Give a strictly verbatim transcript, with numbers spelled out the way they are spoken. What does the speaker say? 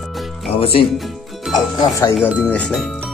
अब चाहिँ हल्का फ्राई गरिदिउँ यसलाई।